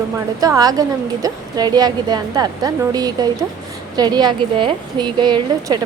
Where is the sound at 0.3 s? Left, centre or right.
Centre.